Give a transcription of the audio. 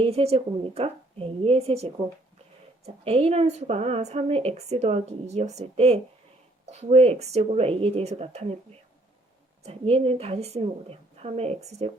세제곱이니까 a의 세제곱. 자, a라는 수가 3의 x 더하기 2였을 때 9의 x제곱을 a에 대해서 나타내 보래요. 자, 얘는 다시 쓰면 뭐돼요? 3의 x제곱.